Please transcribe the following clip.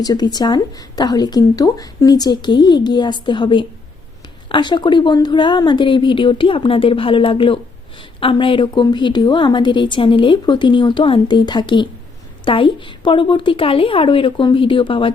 যদি চান তাহলে কিন্তু নিজেকেই এগিয়ে আসতে হবে। আশা করি বন্ধুরা, আমাদের এই ভিডিওটি আপনাদের ভালো লাগলো। আমরা এরকম ভিডিও আমাদের এই চ্যানেলে প্রতিনিয়ত আনতেই থাকি, তাই পরবর্তীকালে আরও এরকম ভিডিও পাওয়ার।